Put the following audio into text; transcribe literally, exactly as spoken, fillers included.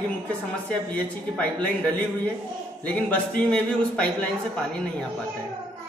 मुख्य समस्या P H E की पाइपलाइन डली हुई है, लेकिन बस्ती में भी उस पाइपलाइन से पानी नहीं आ पाता है।